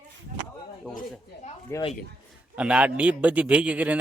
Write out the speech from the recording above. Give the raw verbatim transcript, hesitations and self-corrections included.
એવું છે, દેવાઈ ગઈ. અને આ ડીપ બધી ભેગી કરીને.